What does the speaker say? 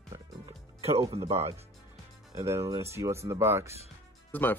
Cut open the box, and then we're gonna see what's in the box. This is my